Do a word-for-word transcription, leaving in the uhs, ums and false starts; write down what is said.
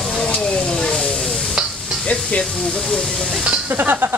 เอส เค ทู ก็ช่วยไม่ได้